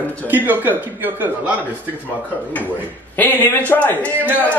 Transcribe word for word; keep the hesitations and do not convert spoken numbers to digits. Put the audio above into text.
Keep your cup. Keep your cup. A lot of this sticking to my cup anyway. He ain't even try it. No.